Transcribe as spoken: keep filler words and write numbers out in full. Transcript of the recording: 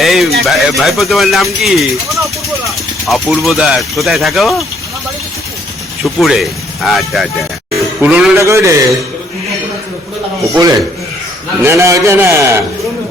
এই ভাই- ভাইপো, তোমার নাম কি? অপূর্ব দাস। কোথায় থাকো? সুপুরে। আচ্ছা আচ্ছা। পুরোনোটা কই রে? উপরে? না না, ওইটা না।